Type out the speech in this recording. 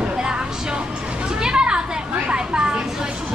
来红烧，一斤要偌济？580。